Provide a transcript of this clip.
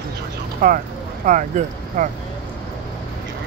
All right, good. All right.